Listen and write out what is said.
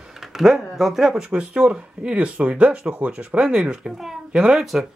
Да? Дал тряпочку, стер и рисуй, да, что хочешь. Правильно, Илюшкин? Да. Тебе нравится?